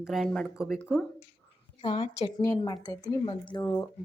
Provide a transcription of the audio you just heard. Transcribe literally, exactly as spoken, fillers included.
Grind ಮಾಡ್ಕೋಬೇಕು. ಈಗ ಚಟ್ನಿಯನ್ನು ಮಾಡ್ತಾಯಿದ್ದೀನಿ. ಮೊದಲು.